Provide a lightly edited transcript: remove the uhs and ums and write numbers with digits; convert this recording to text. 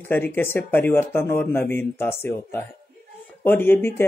तरीके से परिवर्तन और नवीनता से होता है। और ये भी कह